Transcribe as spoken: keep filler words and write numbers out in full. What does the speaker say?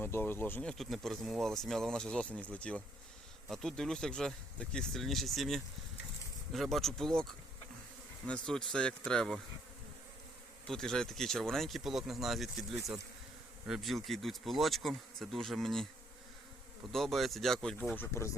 Медове зложення. Ось тут не перезимувала сім'я, але вона ще з осені злетіла. А тут дивлюся, як вже такі сильніші сім'ї. Вже бачу пилок, несуть все як треба. Тут вже такий червоненький пилок, не знаю звідки, дивіться. Вже бджілки йдуть з пилочком. Це дуже мені подобається. Дякувати Богу, що перезимували.